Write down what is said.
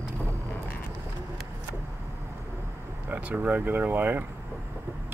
That's a regular light.